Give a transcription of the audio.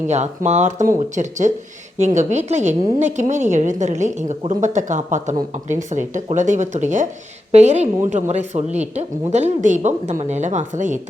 நீங்கள் ஆத்மார்த்தமாக உச்சரித்து எங்கள் வீட்டில் என்றைக்குமே நீ எழுந்தருளி எங்கள் குடும்பத்தை காப்பாற்றணும் அப்படின்னு சொல்லிட்டு குலதெய்வத்துடைய பெயரை 3 முறை சொல்லிட்டு முதல் தெய்வம் நம்ம நிலவாசலை ஏற்று.